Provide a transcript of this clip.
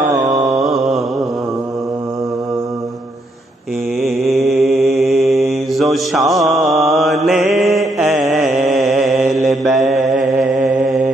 इज़्ज़ो शान अहले बैत।